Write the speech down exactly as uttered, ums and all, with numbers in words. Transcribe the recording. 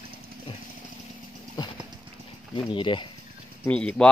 อยู่นี่เด้ มีอีกบ่